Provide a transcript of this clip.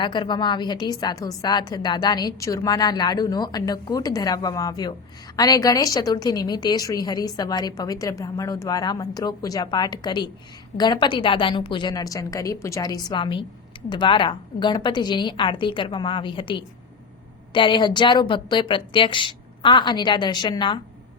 કરવામાં આવી હતી. સાથોસાથ દાદાને ચૂરમાના લાડુનો અન્નકૂટ ધરાવવામાં આવ્યો અને ગણેશ ચતુર્થી નિમિત્તે શ્રીહરિ સવારે પવિત્ર બ્રાહ્મણો દ્વારા મંત્રો પૂજાપાઠ કરી ગણપતિ દાદાનું પૂજન અર્ચન કરી પૂજારી સ્વામી દ્વારા ગણપતિજીની આરતી કરવામાં આવી હતી. ત્યારે હજારો ભક્તોએ પ્રત્યક્ષ આ અનેરા દર્શનના.